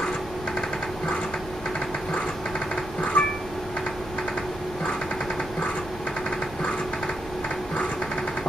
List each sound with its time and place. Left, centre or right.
2.7 s music: left